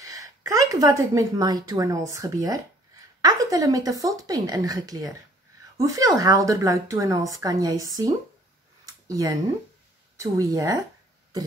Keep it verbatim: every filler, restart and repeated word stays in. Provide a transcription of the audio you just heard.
Kyk wat het met my toenails gebeur. Ek het hulle met 'n viltpen ingekleur. Hoeveel helderblou toenails kan jy sien? een, twee,